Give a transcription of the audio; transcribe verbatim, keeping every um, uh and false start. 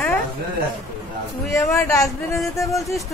তুই আমার ডাস্টবিনে যেতে বলছিস?